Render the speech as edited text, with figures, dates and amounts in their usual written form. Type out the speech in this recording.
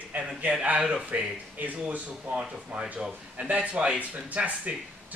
And get out of it is also part of my job. And that's why it's fantastic.